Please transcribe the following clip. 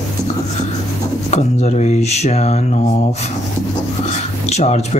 Conservation of charge.